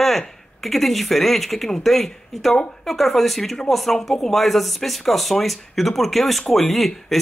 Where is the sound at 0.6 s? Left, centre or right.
Centre.